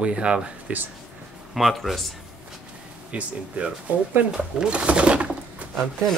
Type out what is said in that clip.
We have this mattress is in there open, good. And then